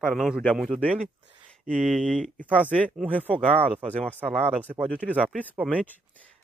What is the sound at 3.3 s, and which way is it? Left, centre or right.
Speech, left.